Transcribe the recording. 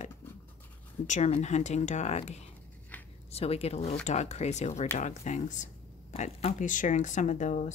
German hunting dog. So we get a little dog crazy over dog things. But I'll be sharing some of those.